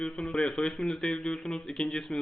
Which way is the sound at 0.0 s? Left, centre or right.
Left.